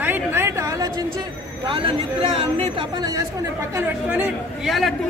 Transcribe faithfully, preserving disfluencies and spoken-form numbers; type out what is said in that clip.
Night night ఆలోచించి వాళ్ళ నిద్ర అన్ని తపన చేసుకొని పక్కన పెట్టుకొని ఇవాళ టూ.